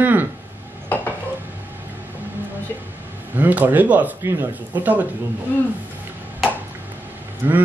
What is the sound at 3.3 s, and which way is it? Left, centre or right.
Speech, right.